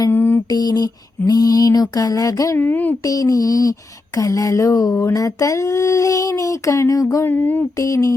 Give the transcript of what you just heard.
అంటిని నేను కలగంటిని, కలలోన తల్లిని కనుగొంటిని.